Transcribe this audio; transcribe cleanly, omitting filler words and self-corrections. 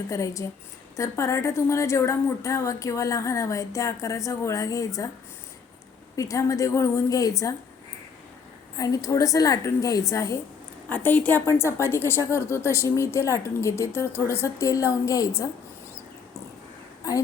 करायचे. तर पराठा तुम्हाला जेवढा मोठा हवा किंवा लहान हवा आहे त्या आकाराचा गोळा घ्यायचा, पिठामध्ये घोळवून घ्यायचा आणि थोडंसं लाटून घ्यायचं आहे. आता इथे आपण चपाती कशा करतो तशी मी इथे लाटून घेते. तर थोडंसं तेल लावून घ्यायचं आणि.